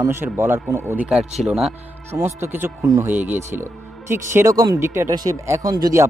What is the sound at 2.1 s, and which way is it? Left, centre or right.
A man's voice, right.